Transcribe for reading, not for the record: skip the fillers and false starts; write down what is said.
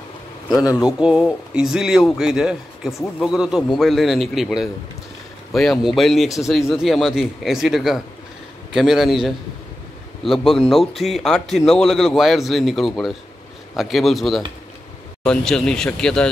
અને લોકો ઇઝીલી એવું કહી દે કે ફૂડ બ્લોગરો તો મોબાઈલ લઈને નીકળી પડે છે. ભાઈ, આ મોબાઈલની એક્સેસરીઝ નથી, આમાંથી 80% કેમેરાની છે. લગભગ 9થી 8થી 9 અલગ અલગ વાયર્સ લઈને નીકળવું પડે છે. આ કેબલ્સ બધા પંચરની શક્યતા.